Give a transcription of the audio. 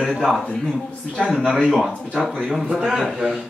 Передати, ну, звичайно, на район. Спочатку район Ну, так.